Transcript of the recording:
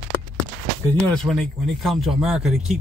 Because you notice when they come to America, they keep